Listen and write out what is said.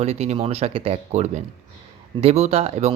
তিনি মনসাকে ত্যাগ করবেন। দেবতা এবং